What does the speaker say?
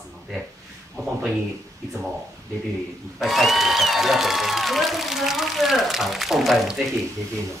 ので、もう本当にいつもレビューいっぱい書いてくださってありがとうございます。ありがとうございます。はい、今回もぜひレビューの